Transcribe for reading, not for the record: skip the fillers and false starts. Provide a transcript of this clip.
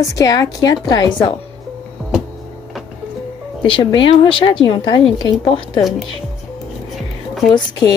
Rosquear aqui atrás, ó. Deixa bem arrochadinho, tá, gente? Que é importante. Rosqueia.